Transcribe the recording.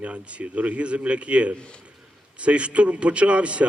Дорогі земляки, цей штурм почався.